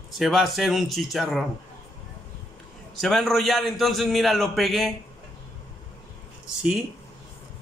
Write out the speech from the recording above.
Se va a hacer un chicharrón. Se va a enrollar, entonces mira, lo pegué. ¿Sí?